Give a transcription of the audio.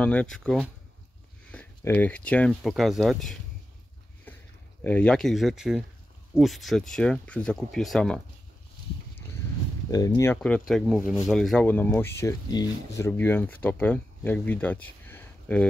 Siemaneczko. Chciałem pokazać, jakiej rzeczy ustrzec się przy zakupie sama. Mi akurat, tak jak mówię, no zależało na moście i zrobiłem wtopę. Jak widać,